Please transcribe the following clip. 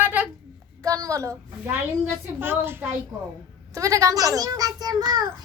একটা গান বলো। ডালিম গাছে বউ তাই কও। তুমি একটা গান করো। ডালিম গাছে বউ।